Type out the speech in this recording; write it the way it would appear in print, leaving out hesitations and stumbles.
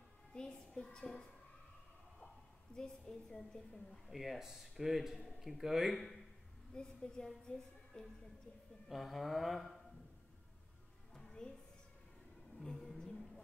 These pictures. This is a different one. Yes, good. Keep going. This picture, this is a different. Uh-huh. This is a different one.